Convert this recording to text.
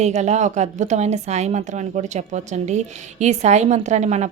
చేయగల ఒక అద్భుతమైన సాయి మంత్రం అని కూడా చెప్పవచ్చండి. ఈ సాయి మంత్రాన్ని మన